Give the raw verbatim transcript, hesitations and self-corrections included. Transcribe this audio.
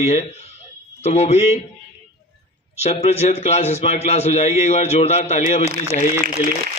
है, तो वो भी शत प्रतिशत class smart class हो जाएगी। एक बार जोरदार तालियां बजनी चाहिए इनके लिए।